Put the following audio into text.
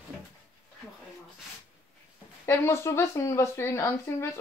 Noch irgendwas. Ja, du musst du wissen, was du ihnen anziehen willst.